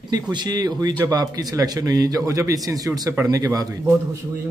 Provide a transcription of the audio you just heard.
इतनी खुशी हुई जब आपकी सिलेक्शन हुई और जब इस इंस्टीट्यूट से पढ़ने के बाद हुई? बहुत खुशी हुई।